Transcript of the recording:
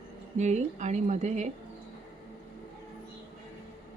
निळी आणि मध्ये हे.